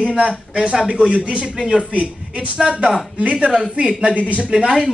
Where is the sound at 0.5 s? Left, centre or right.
Centre.